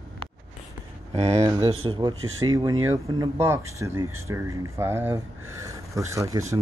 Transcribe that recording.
And this is what you see when you open the box to the Xtursion 5. Looks like it's in